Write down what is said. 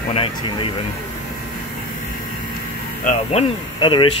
119 leaving. One other issue.